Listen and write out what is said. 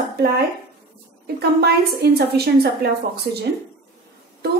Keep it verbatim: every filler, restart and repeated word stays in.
Supply, it combines insufficient supply of oxygen to